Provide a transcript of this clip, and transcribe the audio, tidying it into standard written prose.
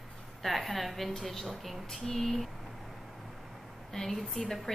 That kind of vintage looking tee. And you can see the print.